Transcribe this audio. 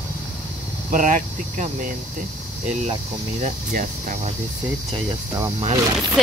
Prácticamente la comida ya estaba deshecha, ya estaba mala.